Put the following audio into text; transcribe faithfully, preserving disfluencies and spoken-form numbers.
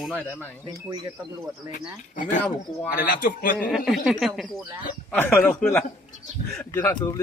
หน่อยได้ไหม ไปคุยกับตำรวจเลยนะ ไม่เอาหนูกลัว เดี๋ยวรับจุ๊บ ไม่ต้องพูดแล้ว เราขึ้นละกีตาร์ซูป.